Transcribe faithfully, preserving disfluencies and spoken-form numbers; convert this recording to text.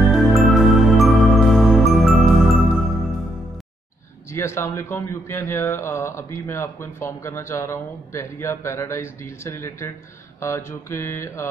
जी अस्सलाम वालेकुम, यूपीएन है। अभी मैं आपको इन्फॉर्म करना चाह रहा हूँ बहरिया पैराडाइज डील से रिलेटेड, जो कि।